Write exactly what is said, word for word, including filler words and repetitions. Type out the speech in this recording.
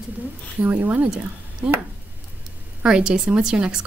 To do. Doing what you want to do. Yeah. All right, Jason, what's your next